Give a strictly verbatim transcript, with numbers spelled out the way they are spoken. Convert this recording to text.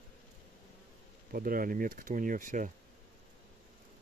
Подрали. Метка-то у нее вся.